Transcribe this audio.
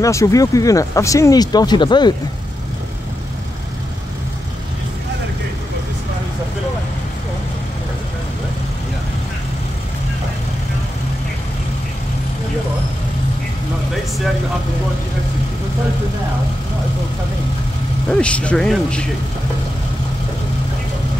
Commercial vehicle unit. I've seen these dotted about. It's the other gate because this one is a building. Yeah. No, they said you have to go to the exit. Now, might as well come in. Very strange.